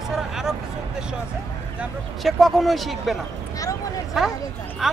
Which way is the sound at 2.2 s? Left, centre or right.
Centre.